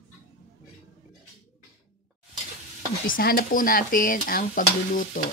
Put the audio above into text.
Umpisahan na po natin ang pagluluto.